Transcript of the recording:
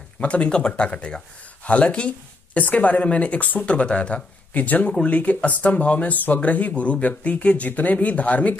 मतलब इनका बट्टा कटेगा। हालांकि इसके बारे में मैंने एक सूत्र बताया था कि जन्म कुंडली के अष्टम भाव में स्वग्रही गुरु व्यक्ति के जितने भी धार्मिक